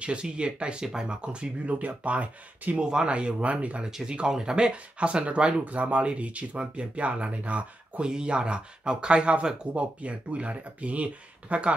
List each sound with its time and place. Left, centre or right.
0.0 s speech: right
1.7 s speech: right
2.8 s speech: centre
3.1 s speech: right
8.0 s speech: right